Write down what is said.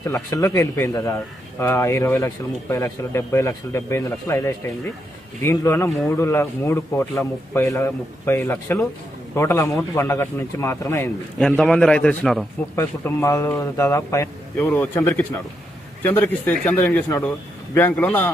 లక్షల్లోకి వెళ్ళిపోయింది. అది 20 లక్షలు, 30 లక్షలు, 70 లక్షలు, 78 లక్షలు హైలైట్ అయింది. దీంట్లోనే 3 కోట్ల 30 లక్షలు టోటల్ అమౌంట్ బండగట్టు నుంచి మాత్రమే అయింది. ఎంతమంది రైతులు ఇచ్చినారు? 30 కుటుంబాలు దాదాపు పైన. ఎవరు చంద్రకి ఇచ్చినాడు. చంద్రకి ఇస్తే చంద్ర ఏం చేసినాడు, బ్యాంకులోన.